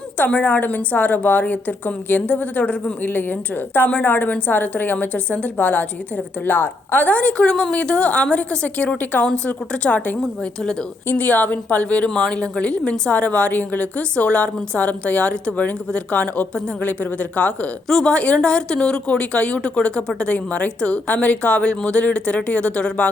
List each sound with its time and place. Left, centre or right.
0.2 s a woman's voice: left
10.2 s a woman's voice: centre
11.1 s a woman's voice: left